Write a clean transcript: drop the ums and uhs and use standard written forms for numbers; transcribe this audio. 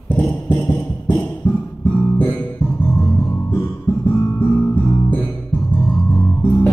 (no speech)